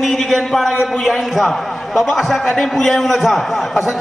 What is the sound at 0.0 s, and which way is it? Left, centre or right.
A man's voice, centre.